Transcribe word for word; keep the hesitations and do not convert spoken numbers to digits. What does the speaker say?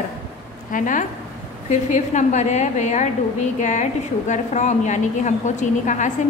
है ना। फिर फिफ्थ नंबर है, where do we get sugar from, यानी कि हमको चीनी कहाँ से।